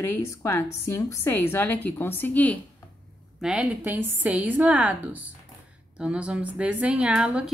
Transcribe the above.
3, 4, 5, 6. Olha aqui, consegui, né? Ele tem 6 lados. Então, nós vamos desenhá-lo aqui.